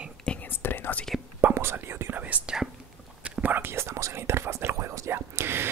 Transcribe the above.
en estreno, así que vamos al lío de una vez ya. Bueno, aquí ya estamos en la interfaz del juego ya.